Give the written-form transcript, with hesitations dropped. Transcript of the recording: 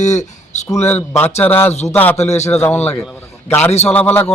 স্কুলের বাচ্চারা জুতা হাতে লইয়ে সেটা যেমন লাগে, গাড়ি চলাফেরা।